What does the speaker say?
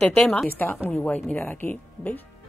tema. Está muy guay, mirad aquí, ¿veis?